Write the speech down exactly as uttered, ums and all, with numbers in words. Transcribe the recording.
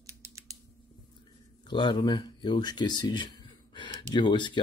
Claro, né? Eu esqueci de, de rosquear.